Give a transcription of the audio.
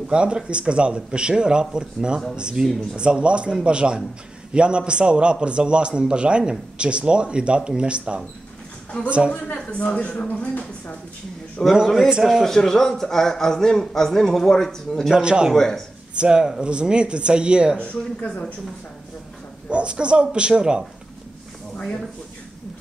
В кадрах і сказали: пиши рапорт на звільнення за власним бажанням. Я написав рапорт за власним бажанням, число і дату не ставив. Ну, ви могли не писати. Ну, але ж ви могли написати чи ні? Ви розумієте, що сержант, а з ним говорить начальник УВС. Це, розумієте, це є. А що він казав? Чому саме треба написати? Він сказав, пиши рапорт. А я не хочу.